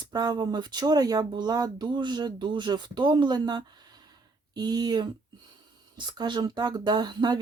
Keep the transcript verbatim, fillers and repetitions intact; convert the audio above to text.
Справами. Вчора я була дуже-дуже втомлена і, скажімо так, да, навіть.